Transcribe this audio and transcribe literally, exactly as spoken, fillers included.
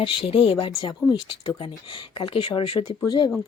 আর সেরে এবার যাব মিষ্টির দোকানে। কালকে সরস্বতী পুজো এবং।